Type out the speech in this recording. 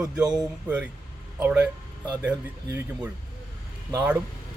ഉദ്യോഗവും പേറി അവിടെ അദ്ദേഹം ജീവിക്കുമ്പോഴും നാടും.